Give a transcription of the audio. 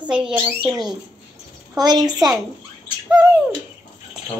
Seviyorum seni. Favorim sen. Favorim.